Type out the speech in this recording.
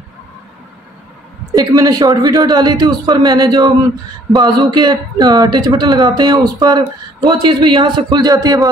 एक मैंने short video डाली थी, उस पर मैंने जो बाजू के टिच बटन लगाते हैं उस पर वो चीज़ भी यहाँ से खुल जाती है।